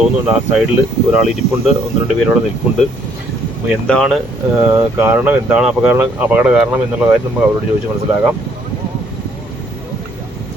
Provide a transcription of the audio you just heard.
തോന്നുന്നുണ്ട്. ആ സൈഡിൽ ഒരാൾ ഇരിപ്പുണ്ട്, ഒന്ന് രണ്ട് പേരവിടെ നിൽപ്പുണ്ട്. എന്താണ് കാരണം, എന്താണ് അപകട കാരണം എന്നുള്ള കാര്യം നമുക്ക് അവരോട് ചോദിച്ച് മനസ്സിലാക്കാം.